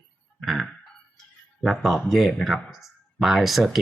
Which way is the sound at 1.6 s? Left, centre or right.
Centre.